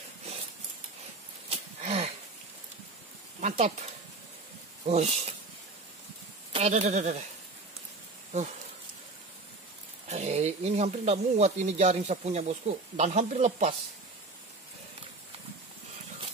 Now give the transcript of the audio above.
Mantap. Uish. Ada. Ini hampir tidak muat ini jaring sapunya bosku, dan hampir lepas.